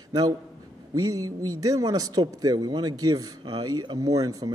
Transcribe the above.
Now, we didn't want to stop there. We want to give more information.